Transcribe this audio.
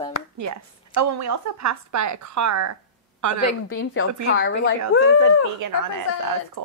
Yes. Oh, and we also passed by a car on a big Beanfields car. We're like, woo! It said vegan on it. So that was cool.